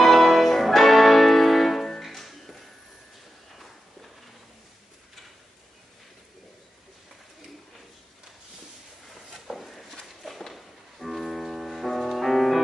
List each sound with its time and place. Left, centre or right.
0.0 s music: centre
3.5 s walk: centre
9.3 s a sound: centre
10.2 s music: centre